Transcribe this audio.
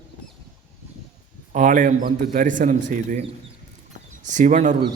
ஆலயம் வந்து தரிசனம் செய்து சிவனருள்.